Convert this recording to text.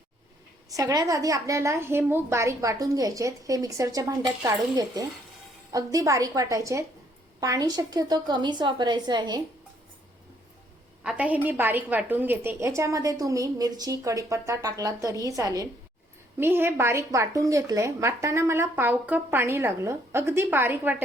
सगळ्यात आधी आपल्याला हे मूग बारीक वाटून घ्यायचे आहेत. हे मिक्सरच्या भांड्यात काढून घेते. अगदी बारीक वाटायचे आहेत. पाणी शक्यतो कमीच वापरायचं आहे. आता हे मी बारीक वाटून घेते. याच्यामध्ये तुम्ही मिरची, कढीपत्ता टाकला तरीही चालेल. मी हे बारीक वाटून घेतलंय. वाटताना मला पाव कप पाणी लागलं. अगदी बारीक वाटायचं.